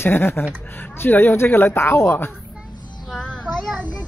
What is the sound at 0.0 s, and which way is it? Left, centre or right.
Speech, left.